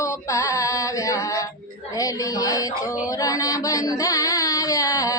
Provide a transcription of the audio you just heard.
પાવ્યા, ડેલીએ તોરણ બંધાવ્યા.